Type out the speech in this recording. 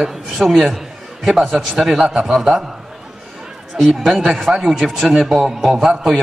W sumie chyba za 4 lata, prawda? I będę chwalił dziewczyny, bo warto je.